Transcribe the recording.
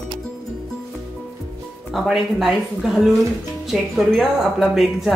आपण एक नाईफ घालून चेक करूया आपला बेक झाला.